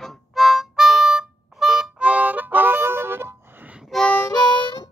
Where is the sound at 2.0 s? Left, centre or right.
Right.